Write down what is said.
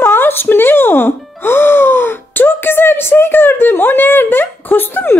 Ağaç mı ne o? Çok güzel bir şey gördüm. O nerede? Kostüm mü?